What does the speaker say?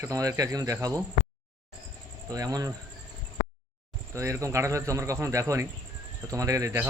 তোমাদেরকে আজকে আমি দেখাবো। তো এরকম কাঁঠাল হয়তো তোমরা কখনো দেখোনি, তো তোমাদেরকে দেখাবো।